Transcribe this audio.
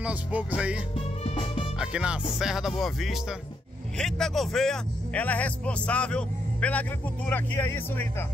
Aos poucos aí, aqui na Serra da Boa Vista. Rita Gouveia, ela é responsável pela agricultura aqui, é isso, Rita?